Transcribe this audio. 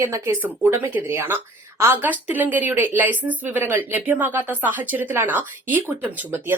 എന്ന കേസും ഉടമയ്ക്കെതിരെയാണ്. ആകാശ് തില്ലങ്കേരിയുടെ ലൈസൻസ് വിവരങ്ങൾ ലഭ്യമാകാത്ത സാഹചര്യത്തിലാണ് ഈ കുറ്റം ചുമത്തിയത്.